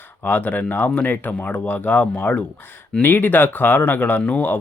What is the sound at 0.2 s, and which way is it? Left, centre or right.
Speech, left.